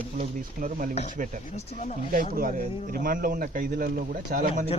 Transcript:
అదుపులోకి తీసుకున్నారు, మళ్ళీ విడిచిపెట్టారు. ఇంకా ఇప్పుడు రిమాండ్లో ఉన్న ఖైదీలలో కూడా చాలా మంది.